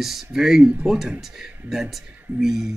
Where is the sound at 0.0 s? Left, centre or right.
Centre.